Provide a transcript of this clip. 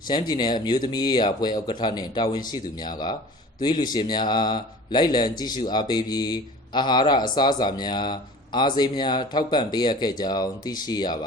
ရှမ်းပြည်နယ်အမျိုးသမီးရေးရာအဖွဲ့ဥက္ကဋ္ဌနှင့်တာဝန်ရှိသူများကသွေးလှူရှင်များအားလိုက်လံကြည့်ရှုအားပေးပြီးအာဟာရအစားအစာများအားဆေးများထောက်ပံ့ပေးအပ်ခဲ့ကြောင်းသိရှိရပါ။